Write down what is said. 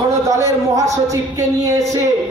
দলের মহাসচিবকে নিয়ে এসে।